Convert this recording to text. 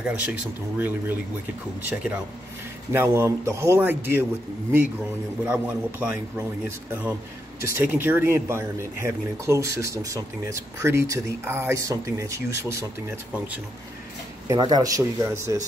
I got to show you something really, really wicked cool. Check it out. Now, the whole idea with me growing and what I want to apply in growing is just taking care of the environment, having an enclosed system, something that's pretty to the eye, something that's useful, something that's functional. And I got to show you guys this.